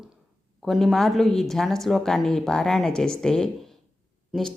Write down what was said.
కొన్నిమార్లు ఈ ధ్యాన శ్లోకాన్ని పారాయణ చేస్తే.